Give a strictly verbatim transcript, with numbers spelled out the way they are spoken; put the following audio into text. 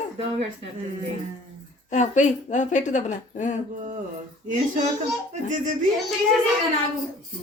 దోగడిచినట్టుంది. పోయి పెట్టు దబ్బన. ఏం శోకం వచ్చేది? నాకు.